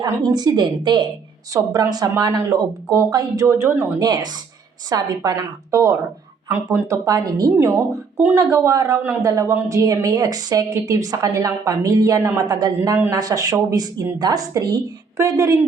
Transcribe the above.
Ang insidente. "Sobrang sama ng loob ko kay Jojo Nones," sabi pa ng aktor. Ang punto pa ni Niño, kung nagawa raw ng dalawang GMA executive sa kanilang pamilya na matagal nang nasa showbiz industry, pwede rin.